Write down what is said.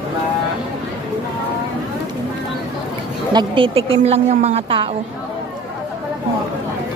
Nagtitikim lang yung mga tao.